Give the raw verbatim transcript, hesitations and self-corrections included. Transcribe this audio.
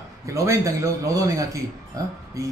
Que lo vendan y lo, lo donen aquí, ¿ah? Y